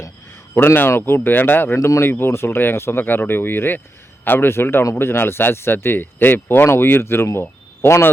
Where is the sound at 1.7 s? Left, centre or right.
Left.